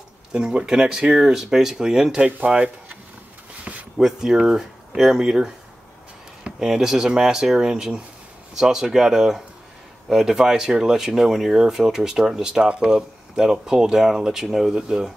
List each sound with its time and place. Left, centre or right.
0.3 s speech: centre
2.2 s speech: right
3.7 s a sound: centre
4.0 s speech: centre